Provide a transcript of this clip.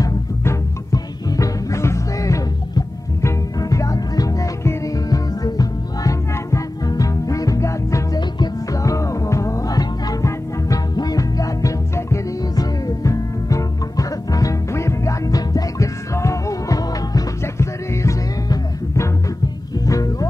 You see, got to take it easy. We've got to take it slow. We've got to take it easy. We've got to take it slow. Take it easy.